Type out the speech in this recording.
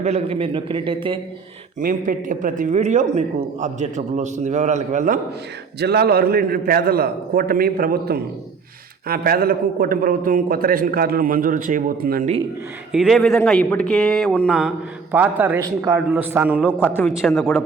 Bell మీరు నొక్కినట్టయితే మేము పెట్టే ప్రతి వీడియో మీకు అప్డేట్ రూపంలో వస్తుంది. వివరాలకు వెళ్దాం. జిల్లాలో అర్హులైన పేదల కూటమి ప్రభుత్వం పేదలకు కూటమి ప్రభుత్వం కొత్త రేషన్ కార్డులను మంజూరు చేయబోతుందండి. ఇదే విధంగా ఇప్పటికే ఉన్న పాత రేషన్ కార్డుల స్థానంలో కొత్తవి ఇచ్చేందుకు కూడా.